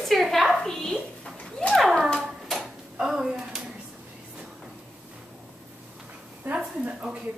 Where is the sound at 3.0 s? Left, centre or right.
Centre.